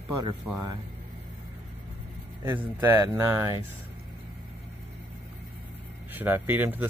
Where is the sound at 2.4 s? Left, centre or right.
Centre.